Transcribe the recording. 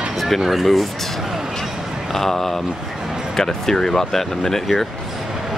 Has been removed. Got a theory about that in a minute here.